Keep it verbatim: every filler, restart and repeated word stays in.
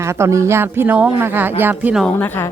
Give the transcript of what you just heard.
ตอนนี้ญาติพี่น้องนะคะ ญาติพี่น้องนะคะ